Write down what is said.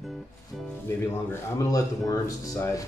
Maybe longer. I'm gonna let the worms decide.